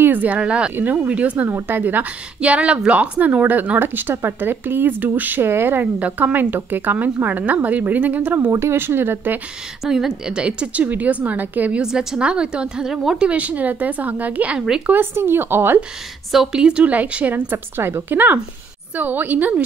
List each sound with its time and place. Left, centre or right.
0.0 s a woman's voice: right
8.5 s a woman's voice: right
9.8 s a woman's voice: centre
11.8 s a woman's voice: centre; by 15.8 s right
16.3 s a woman's voice: centre